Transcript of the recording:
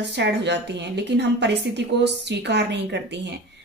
Sad हो जाते हैं, लेकिन हम परिस्थिति को स्वीकार नहीं करते हैं।